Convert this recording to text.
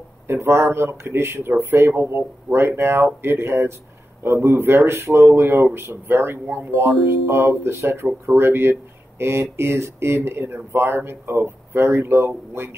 Environmental conditions are favorable right now. It has moved very slowly over some very warm waters of the Central Caribbean and is in an environment of very low wind.